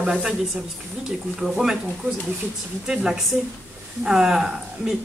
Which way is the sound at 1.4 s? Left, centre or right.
Centre.